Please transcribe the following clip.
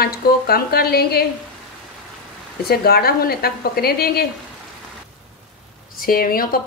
आंच को कम कर लेंगे, इसे गाढ़ा होने तक पकने देंगे। सेवियों का।